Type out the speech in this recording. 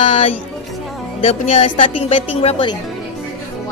Dia punya starting betting berapa ni?